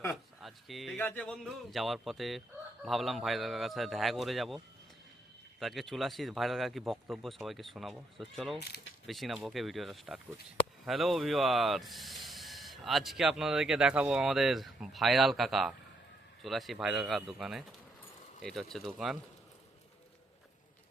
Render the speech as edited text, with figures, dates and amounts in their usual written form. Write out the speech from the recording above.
আজকে ঠিক আছে বন্ধু, যাওয়ার পথে ভাবলাম ভাইরাল কাকার সাথে দেখা করে যাব। তো আজকে চলে আসি, ভাইরাল কাকার কি বক্তব্য সবাইকে শোনাবো। তো চলো বেশি না বকে ভিডিওটা স্টার্ট করছি। হ্যালো ভিউয়ার্স, আজকে আপনাদেরকে দেখাবো আমাদের ভাইরাল কাকা। চলে আসি ভাইরাল কাকার দোকানে। এটা হচ্ছে দোকান।